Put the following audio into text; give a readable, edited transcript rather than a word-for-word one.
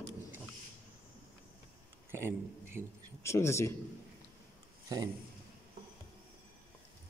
KM. شنو درتي؟ KM.